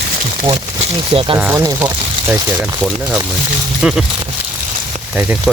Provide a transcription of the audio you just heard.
ฝน มีเสื้อกันฝนให้พร้อม ใส่เสื้อกันฝนนะครับ ใส่ทั้งคน